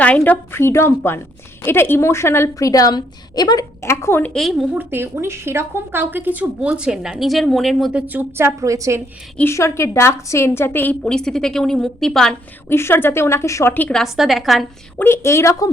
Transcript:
Kind of freedom পান, এটা emotional freedom. এবার এখন এই মুহূর্তে উনি সেরকম কাউকে কিছু বলছেন না, নিজের মনের মধ্যে চুপচাপ রয়েছেন, ঈশ্বরকে ডাকছেন যাতে এই পরিস্থিতি থেকে উনি মুক্তি পান, ঈশ্বর যাতে ওনাকে সঠিক রাস্তা দেখান। উনি এই রকম।